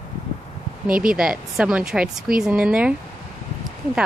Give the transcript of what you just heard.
Maybe that someone tried squeezing in there. I think that